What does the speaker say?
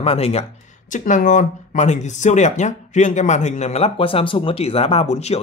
Màn hình ạ. Chức năng ngon, màn hình thì siêu đẹp nhá. Riêng cái màn hình này mà lắp qua Samsung nó trị giá 3-4 triệu.